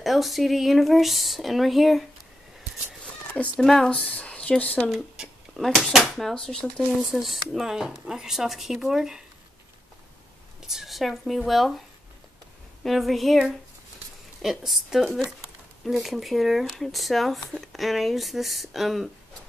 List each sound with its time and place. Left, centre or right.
0.0 s speech: centre
3.5 s speech: centre
3.9 s speech: centre
5.1 s a sound: centre
6.1 s speech: centre
7.0 s speech: centre
10.7 s speech: centre
12.8 s speech: centre